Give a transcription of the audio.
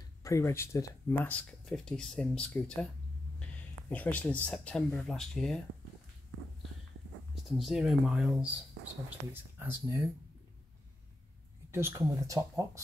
Pre-registered Masque 50 SYM scooter. It was registered in September of last year. It's done 0 miles, so obviously it's as new. It does come with a top box.